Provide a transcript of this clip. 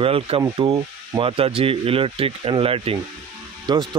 Welcome to Mataji electric and lighting. दोस्तों।